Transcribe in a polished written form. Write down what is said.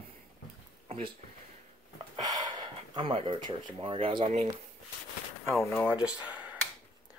I might go to church tomorrow, guys. I mean, I don't know.